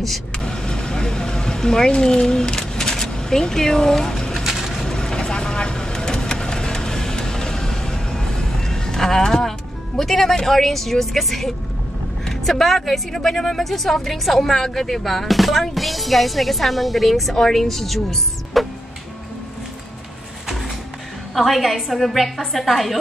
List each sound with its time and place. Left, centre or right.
0.0 s speech: centre
0.5 s vehicle: centre
4.4 s pigeon: centre
4.8 s vehicle: centre
9.9 s a woman's voice: centre
18.6 s music: centre
21.4 s a woman's voice: centre